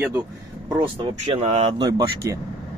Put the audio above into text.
Еду просто вообще на одной башке.